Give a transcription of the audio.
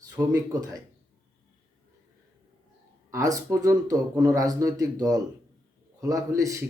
শ্রমিক কোথায়? আজ পর্যন্ত কোনো রাজনৈতিক দল খোলাখুলি।